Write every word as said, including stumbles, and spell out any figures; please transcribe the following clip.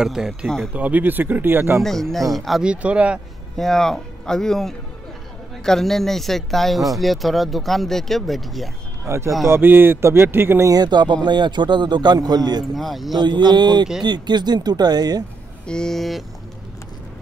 करते हैं, ठीक है। तो अभी भी सिक्योरिटी का काम नहीं नहीं हाँ। अभी थोड़ा अभी करने नहीं सकता है, हाँ। इसलिए थोड़ा दुकान दे के बैठ गया। अच्छा, तो अभी तबीयत ठीक नहीं है तो आप अपना यहाँ छोटा सा दुकान खोल लिए थे। हाँ, तो ये कि, किस दिन टूटा है ये? ये?